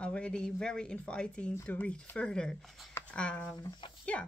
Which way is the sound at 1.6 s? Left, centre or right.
Left.